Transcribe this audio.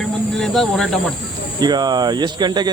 ಮುಂದಿನಿಂದ ಹೋರಾಟ ಮಾಡ್ತೀವಿ. ಈಗ ಎಷ್ಟು ಗಂಟೆಗೆ?